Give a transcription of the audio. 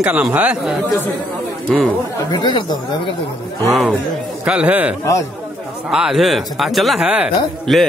का नाम है? हाँ, कल है, आज है, आज चलना है ले।